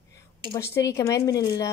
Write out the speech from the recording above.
وبشتري كمان من.